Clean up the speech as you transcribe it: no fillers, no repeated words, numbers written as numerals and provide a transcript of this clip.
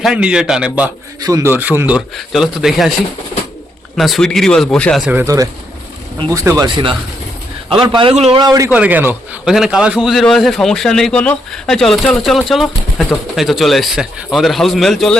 হ্যাঁ নিজে টানে, বাহ সুন্দর সুন্দর। চলো তো দেখে আসি। না সুইট গিরিবাজ বসে আছে ভেতরে, আমি বুঝতে পারছি না। আবার পায়রাগুলো ওড়াউড়ি করে কেন? ওখানে কালা সবুজে রয়েছে, সমস্যা নেই কোনো। এই চলো চলো চলো চলো, এই তো চলে এসছে আমাদের হাউস মেল চলে।